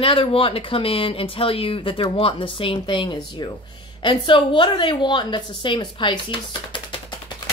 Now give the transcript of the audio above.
Now they're wanting to come in and tell you that they're wanting the same thing as you. And so what are they wanting that's the same as Pisces?